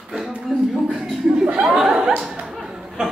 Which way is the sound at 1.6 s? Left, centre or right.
Centre.